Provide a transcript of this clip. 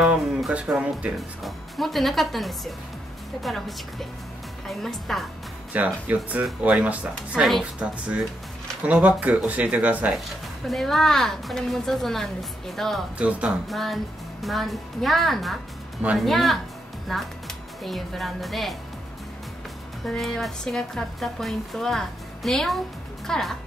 は昔から持ってるんですか？持ってなかったんですよ。だから欲しくて買いました。じゃあ4つ終わりました。最後2つ、このバッグ教えてください。これも ZOZO なんですけど、 ZOZOタウン。マニャーナマニャーナっていうブランドで、これ私が買ったポイントはネオンカラー。